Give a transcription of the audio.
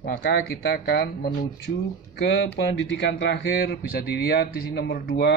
Maka kita akan menuju ke pendidikan terakhir. Bisa dilihat di sini nomor 2.